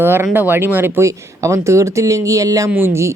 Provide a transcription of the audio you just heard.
കയറേണ്ട വഴി മാറിപ്പോയി. അവൻ തീർത്തില്ലെങ്കിൽ എല്ലാം മൂഞ്ചി.